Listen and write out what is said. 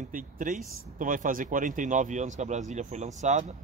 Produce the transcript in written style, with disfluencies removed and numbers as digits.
43, então vai fazer 49 anos que a Brasília foi lançada.